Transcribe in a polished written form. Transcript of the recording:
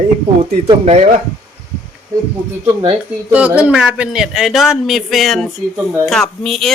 ไอ้ปู่ตีตรงไหนวะ ไอ้ปู่ตีตรงไหนตีตรงไหน โตขึ้นมาเป็นเน็ตไอดอลมีแฟน ปู่ตีตรงไหน คลับมี